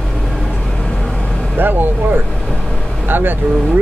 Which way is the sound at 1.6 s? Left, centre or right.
Right.